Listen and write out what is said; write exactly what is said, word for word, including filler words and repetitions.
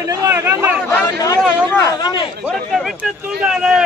நிர்வாகமே, உறக்க விட்டு தூங்காதே.